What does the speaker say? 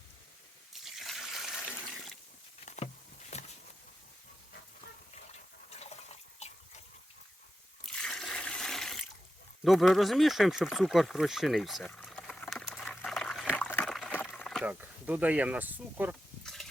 Добре розмішуємо, щоб цукор розчинився. Так, додаємо наш цукор.